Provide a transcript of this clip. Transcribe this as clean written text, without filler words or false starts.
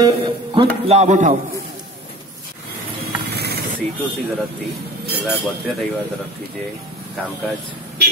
खुद लाभ उठाओ। C2C તરફથી છેલ્લા 72 રવિવાર તરફથી જે કામકાજ.